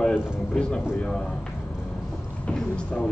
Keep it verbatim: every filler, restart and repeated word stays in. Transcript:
По этому признаку я э, ставлю.